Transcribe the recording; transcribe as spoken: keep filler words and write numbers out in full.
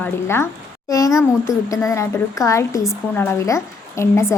പാടില്ല. തേങ്ങ മൂത്ത് കിട്ടുന്നതിനായിട്ടൊരു കാൽ ടീസ്പൂൺ അളവിൽ എണ്ണ.